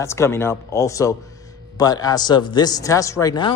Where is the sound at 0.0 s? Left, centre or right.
Centre.